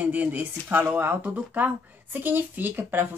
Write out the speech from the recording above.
Acendendo esse farol alto do carro, significa para